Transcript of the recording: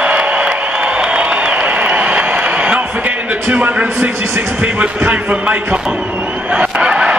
Not forgetting the 266 people that came from Macon.